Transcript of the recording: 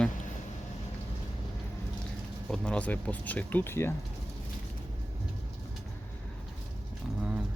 Одноразовий посуд ще й тут є.